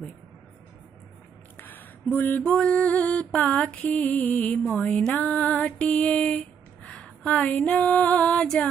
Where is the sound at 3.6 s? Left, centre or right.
Centre.